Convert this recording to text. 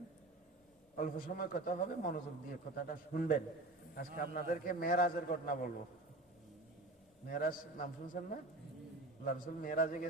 অল্প সময় কথা হবে, মনোযোগ দিয়ে কথাটা শুনবেন। আজকে আপনাদেরকে মেরাজের ঘটনা বলবো। মেরাজ নাম শুনছেন না? আল্লাহ রাসূল মেরাজে।